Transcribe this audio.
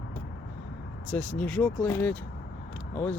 Це сніжок лежить. А ось.